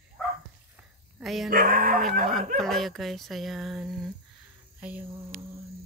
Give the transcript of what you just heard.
Ayan o, may mga ampalaya guys. Ayan. Ayun.